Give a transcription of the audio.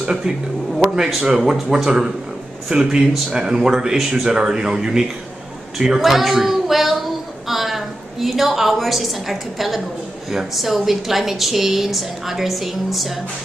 What makes what are the Philippines and what are the issues that are unique to your country? Well, ours is an archipelago. Yeah. So with climate change and other things,